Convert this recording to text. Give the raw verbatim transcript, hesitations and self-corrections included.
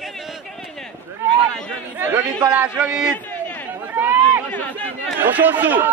Rövid Balázs, rövid! Most hosszú!